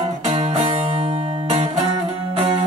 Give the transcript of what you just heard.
(no speech)